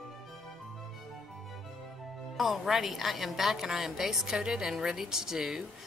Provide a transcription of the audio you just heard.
Alrighty, I am back and I am base coated and ready to do